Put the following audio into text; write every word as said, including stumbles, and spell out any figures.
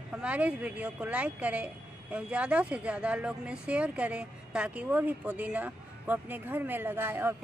हमारे इस वीडियो को लाइक करें एवं ज़्यादा से ज़्यादा लोग में शेयर करें ताकि वो भी पुदीना को अपने घर में लगाएं और।